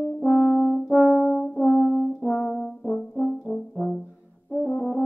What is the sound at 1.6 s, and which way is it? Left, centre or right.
French horn, centre.